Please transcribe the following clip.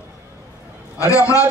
અને હમણાં.